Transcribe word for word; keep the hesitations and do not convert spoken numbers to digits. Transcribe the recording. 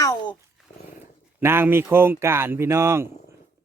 นางมีโครงการพี่น้อง